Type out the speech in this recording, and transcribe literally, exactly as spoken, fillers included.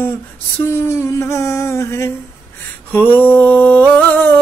सूना है हो।